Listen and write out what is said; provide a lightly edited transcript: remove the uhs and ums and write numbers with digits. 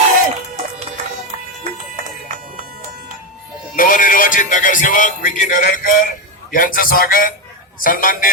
नवनिर्वाचित नगरसेवक विकी नेरळकर यांचं स्वागत सन्माननीय.